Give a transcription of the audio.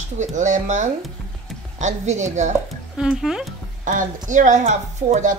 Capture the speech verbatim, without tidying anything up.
With lemon and vinegar. Mm-hmm. And here I have four that